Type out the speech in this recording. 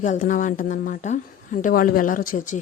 వెళ్తున్నావా అంటుందన్నమాట. అంటే వాళ్ళు వెళ్ళరు చర్చికి.